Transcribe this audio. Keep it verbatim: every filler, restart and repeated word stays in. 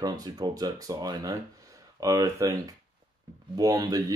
Currency projects that I know. I think one, the